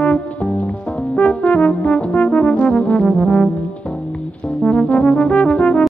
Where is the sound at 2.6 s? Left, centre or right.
Left.